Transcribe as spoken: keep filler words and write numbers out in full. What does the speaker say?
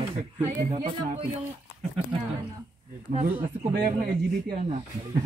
Ayun, yun lang po yung na ano. Magulo, gusto ko ba yung mga L G B T ana?